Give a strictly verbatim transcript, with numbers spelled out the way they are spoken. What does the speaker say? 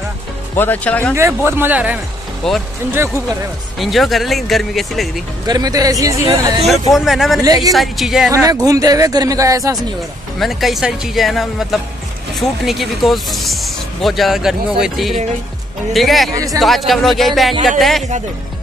बहुत अच्छा लगा, एंजॉय, बहुत मजा आ रहा है। और एंजॉय खूब कर रहे हैं, बस एंजॉय कर रहे हैं, लेकिन गर्मी कैसी लग रही? गर्मी तो ऐसी ऐसी है। मेरे फोन में ना मैंने कई सारी चीजें है ना, हमें घूमते हुए गर्मी का एहसास नहीं हो रहा। मैंने कई सारी चीजें है ना मतलब शूट नहीं की because बहुत ज्यादा गर्मी हो गई थी। ठीक है, तो आज का व्लॉग यहीं पे एंड करते हैं।